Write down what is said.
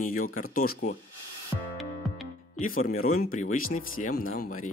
Нее картошку и формируем привычный всем нам вареник.